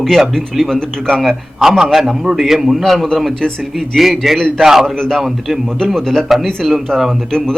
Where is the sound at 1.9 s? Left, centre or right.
Centre.